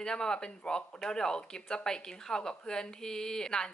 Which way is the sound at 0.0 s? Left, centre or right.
Centre.